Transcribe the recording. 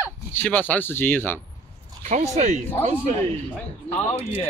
起码30斤以上。口水，口水，好鱼。